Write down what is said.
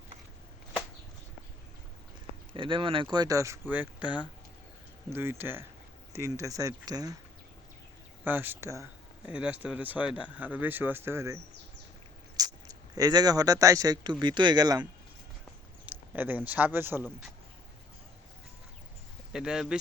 এটা মানে কয়টা আসবো? একটা, দুইটা, তিনটা, চারটা, পাঁচটা, এই রাস্তা পারে ছয়টা, আরো বেশিও আসতে পারে। এই জায়গায় হঠাৎ আইসা একটু ভীত হয়ে গেলাম। এই দেখেন সাপের সলম, এটা।